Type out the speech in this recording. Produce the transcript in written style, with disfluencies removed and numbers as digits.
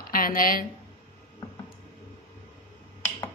And then.